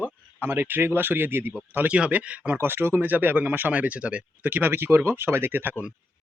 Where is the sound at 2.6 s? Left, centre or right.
Right.